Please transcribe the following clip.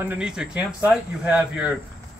Underneath your campsite, you have your